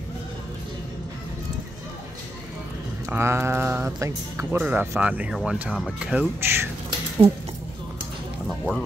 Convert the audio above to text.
I think, what did I find in here one time? A Coach. Oop. In the world.